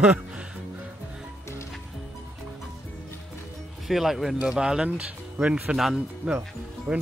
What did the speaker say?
I feel like we're in Love Island. We're in Fernando. No, we're in.